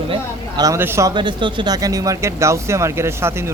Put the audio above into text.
আর আমাদের শপ অ্যাড্রেসটা হচ্ছে ঢাকা নিউ মার্কেট, গাউসিয়া মার্কেটের সাথে।